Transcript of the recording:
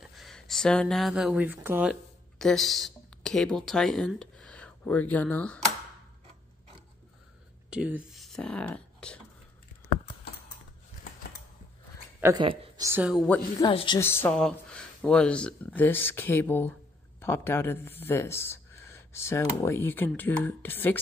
So now that we've got this cable tightened, we're gonna do that. Okay, so what you guys just saw was this cable popped out of this. So what you can do to fix